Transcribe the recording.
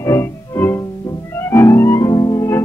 (no speech)